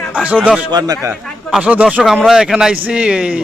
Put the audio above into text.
আসলে দর্শক, আমরা এখানে আইছি।